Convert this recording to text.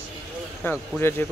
হ্যাঁ, কুরিয়ার যে।